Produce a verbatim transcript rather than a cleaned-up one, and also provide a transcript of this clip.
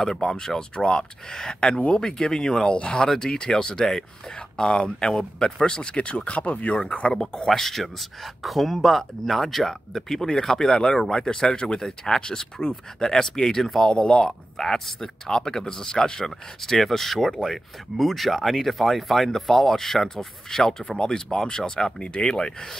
Other bombshells dropped. And we'll be giving you a lot of details today. Um, and we'll, but first, let's get to a couple of your incredible questions. Kumba Naja, the people need a copy of that letter and write their senator with attached as proof that S B A didn't follow the law. That's the topic of the discussion. Stay with us shortly. Muja, I need to find, find the fallout shelter, shelter from all these bombshells happening daily.